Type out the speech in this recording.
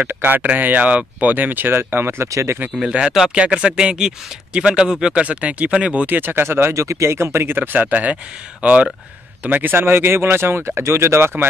काट रहे हैं या पौधे में छेद देखने को मिल रहा है, तो आप क्या कर सकते हैं कि कीफन का भी उपयोग कर सकते हैं। कीफन भी बहुत ही अच्छा खासा दवा है जो कि PI company की तरफ से आता है। और तो मैं किसान भाइयों को यही बोलना चाहूँगा जो जो दवा।